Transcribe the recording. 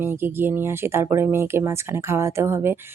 মেয়েকে গিয়ে নিয়ে আসি, তারপরে মেয়েকে মাঝখানে খাওয়াতেও হবে।